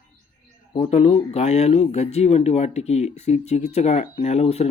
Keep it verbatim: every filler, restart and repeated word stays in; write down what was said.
పూతలు, గాయాలు, గజ్జి వంటి వాటికి చికిత్సగా నేల ఉసిరిని.